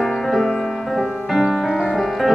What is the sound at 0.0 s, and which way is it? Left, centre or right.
Music, centre.